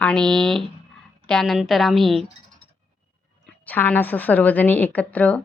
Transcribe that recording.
आणि त्यानंतर आम्ही छान असं सर्वजणी एकत्र.